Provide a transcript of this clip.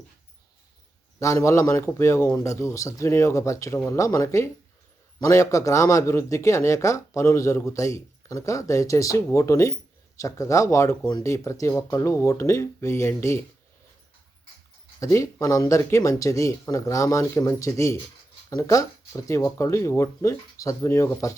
దానివల్ల మనకు ఉపయోగం ఉండదు. సద్వినియోగపరచడం వల్ల మనకి మన యొక్క గ్రామాభివృద్ధికి అనేక పనులు జరుగుతాయి. కనుక దయచేసి ఓటుని చక్కగా వాడుకోండి. ప్రతి ఒక్కళ్ళు ఓటుని వేయండి. అది మనందరికీ మంచిది, మన గ్రామానికి మంచిది. కనుక ప్రతి ఒక్కళ్ళు ఈ ఓటుని సద్వినియోగపరచ.